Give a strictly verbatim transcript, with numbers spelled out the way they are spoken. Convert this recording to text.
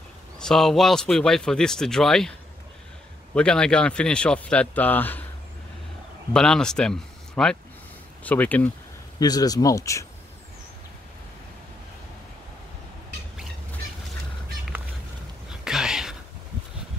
So whilst we wait for this to dry, we're gonna go and finish off that uh, banana stem, right? So we can use it as mulch. Okay.